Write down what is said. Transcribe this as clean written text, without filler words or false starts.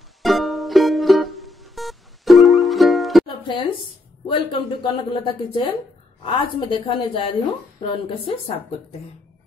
Hello friends, welcome to Kanaklata kitchen. आज मैं दिखाने जा रही हूँ प्रॉन कैसे साफ करते हैं।